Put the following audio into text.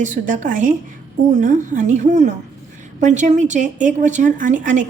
सुद्धा काय आहे? ऊन आणि हून. पंचमीचे एक वचन आणि अनेक.